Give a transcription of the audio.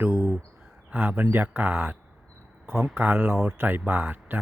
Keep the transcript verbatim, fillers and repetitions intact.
ดู บรรยากาศ ของการรอใส่บาตรนะ